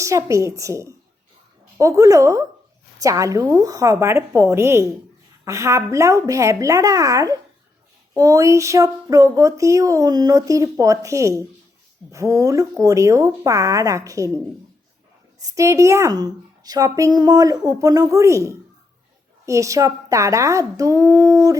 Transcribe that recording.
পেয়েছে। ওগুলো চালু হবার পরে হাবলা ও ভ্যাবলারা আর ওই সব প্রগতি ও উন্নতির পথে ভুল করেও পা রাখেনি। Stadium, shopping mall, উপনগরী এসব তারা দূর।